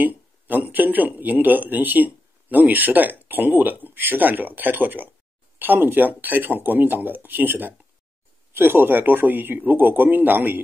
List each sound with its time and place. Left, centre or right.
0.0 s a man's voice: right